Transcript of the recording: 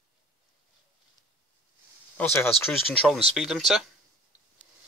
Also has cruise control and speed limiter.